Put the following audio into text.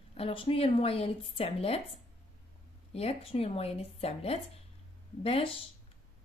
Alors شنو هي ال moyen اللي تستعملات، ياك؟ شنو هي ال moyen اللي تستعملات باش؟